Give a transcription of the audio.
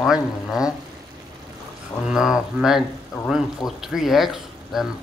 Fine, you know. So now I've made room for 3 eggs, then.